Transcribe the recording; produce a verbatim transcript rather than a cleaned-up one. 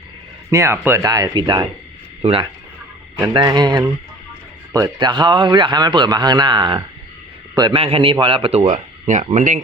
เนี่ยเปิดได้ปิดได้ ดูนะ แตนแตน เปิดแต่เขาอยากให้มันเปิดมาข้างหน้า เปิดแม่งแค่นี้พอแล้วประตูอะเนี่ยมันเด้ง